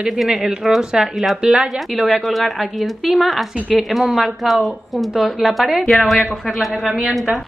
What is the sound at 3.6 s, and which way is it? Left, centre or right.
Speech, right.